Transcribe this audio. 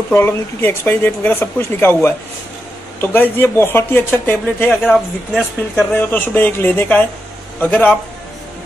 Problem नहीं, क्योंकि expiry date वगैरह सब कुछ लिखा हुआ है। तो गाइस ये बहुत ही अच्छा टेबलेट है। अगर आप वीकनेस फील कर रहे हो तो सुबह एक लेने का है। अगर आप